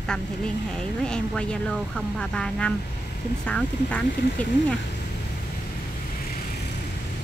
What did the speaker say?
Tầm thì liên hệ với em qua Zalo 0335 969899 nha.